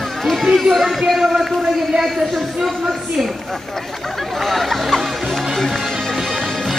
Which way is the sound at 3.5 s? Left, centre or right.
Centre.